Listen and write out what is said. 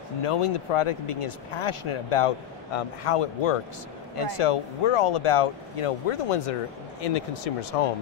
Knowing the product and being as passionate about how it works. And so we're all about, you know, we're the ones that are in the consumer's home.